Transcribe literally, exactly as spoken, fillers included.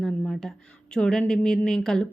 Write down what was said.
అనమాట. చూడండి మీరు, నేను కలుపు.